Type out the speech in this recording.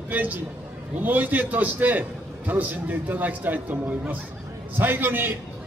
ページ、思い出として楽しんでいただきたいと思います。最後に。